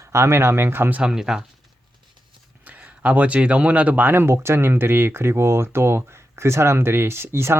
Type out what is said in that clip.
아멘, 아멘. 감사합니다. 아버지, 너무나도 많은 목자님들이 그리고 또 그 사람들이 이상한